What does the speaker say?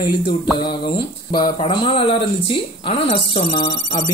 இழுத்து விட்டதாகவும், படமா நல்லா இருந்துச்சு, ஆனா நஷ்டம் தான்.